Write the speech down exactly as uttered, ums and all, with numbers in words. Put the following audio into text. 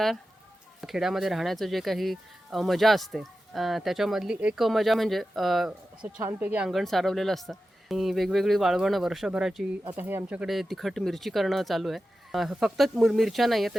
खेड्यामध्ये राहण्याचं जे काही अ, मजा असते, अ, त्याच्यामधली एक मजा म्हणजे अ, असं छानपैकी अंगण सारवलेलं असतं आणि वेगवेगळी वाळवणं वर्षभराची. आता हे आमच्याकडे तिखट मिरची करणं चालू आहे. अ, फक्त मिरच्या नाही आहेत.